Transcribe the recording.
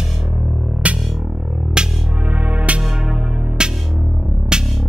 (no speech)